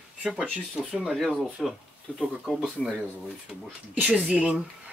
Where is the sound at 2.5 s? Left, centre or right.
Centre.